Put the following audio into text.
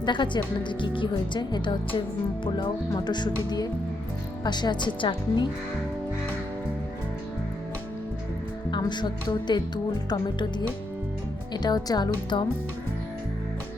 দেখাচ্ছি আপনাদের কি কি হয়েছে। এটা হচ্ছে পোলাও মটরশুঁটি দিয়ে, পাশে আছে চাটনি, আমসত্ত্ব, তেঁতুল, টমেটো দিয়ে। এটা হচ্ছে আলুর দম।